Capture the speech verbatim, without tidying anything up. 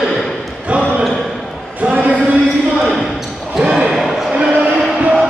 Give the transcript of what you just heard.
Compliment. Trying to get some easy money. Kenny.